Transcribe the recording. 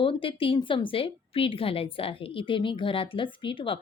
2 ते 3 चमचे पीठ घालायचं आहे. इथे मी घरातलंच पीठ वापर.